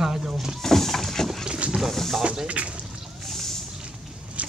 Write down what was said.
ដល់ទេ។